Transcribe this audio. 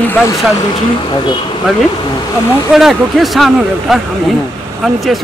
22 सालदेखि हजुर। म ओडाको के सानो एउटा हामी अनि त्यस।